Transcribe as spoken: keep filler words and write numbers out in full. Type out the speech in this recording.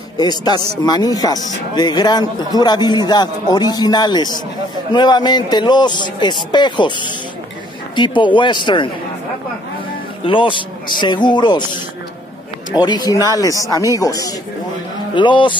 Estas manijas de gran durabilidad originales. Nuevamente los espejos tipo western. Los seguros originales, amigos. Los